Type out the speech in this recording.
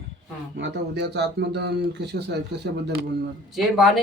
मग आता उद्याचं आत्मदहन कशाबद्दल बोलणार? जे बाने.